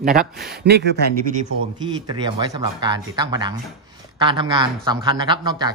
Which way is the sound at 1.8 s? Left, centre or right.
Centre.